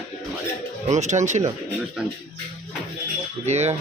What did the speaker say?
অনুষ্ঠান ছিল? অনুষ্ঠান ছিল। দিয়ে।